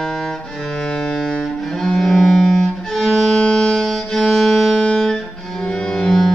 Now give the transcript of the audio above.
(no speech)